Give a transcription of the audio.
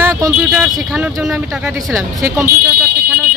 Computer শেখানোর জন্য আমি টাকা দিয়েছিলাম, সেই কম্পিউটারটা শেখানোর।